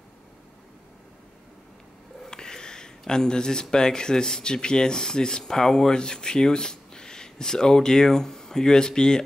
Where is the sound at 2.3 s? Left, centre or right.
Centre.